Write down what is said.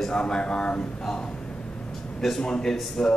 On my arm. This one, it's the